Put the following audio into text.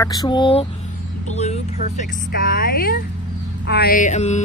Actual blue perfect sky. I am